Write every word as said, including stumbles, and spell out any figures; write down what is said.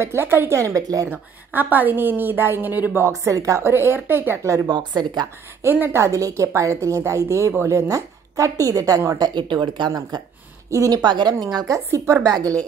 പറ്റില്ല, കഴിക്കാനും പറ്റില്ലായിരുന്നു. അപ്പോൾ അതിന് ഇനി ഇതാ ഇങ്ങനെ ഒരു ബോക്സ് എടുക്കുക, ഒരു എയർ ടൈറ്റ് ആയിട്ടുള്ള ഒരു ബോക്സ് എടുക്കുക. എന്നിട്ട് അതിലേക്ക് പഴത്തിനെ ഇതാ ഇതേപോലെ ഒന്ന് കട്ട് ചെയ്തിട്ട് അങ്ങോട്ട് ഇട്ട് കൊടുക്കാം നമുക്ക്. ഇതിന് പകരം നിങ്ങൾക്ക് സിപ്പർ ബാഗിൽ